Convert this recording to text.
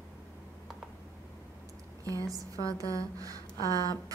Yes, for the